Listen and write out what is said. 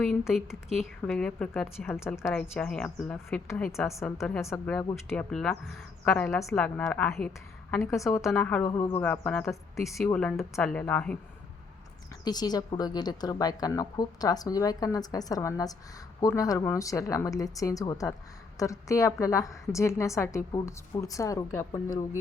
होईन तर तितकी वेगळ्या प्रकारची हालचाल करायची आहे. आपल्याला फिट राहायचं असेल तर ह्या सगळ्या गोष्टी आपल्याला करायलाच लागणार आहेत. आणि कसं होतं ना, हळूहळू बघा आपण आता तिशी ओलांडत चाललेलो आहे. तिशीच्या पुढं गेले तर बायकांना खूप त्रास, म्हणजे बायकांनाच काय सर्वांनाच पूर्ण हार्मोन्स शरीरामधले चेंज होतात. तर ते आपल्याला झेलण्यासाठी पुढचं आरोग्य आपण निरोगी.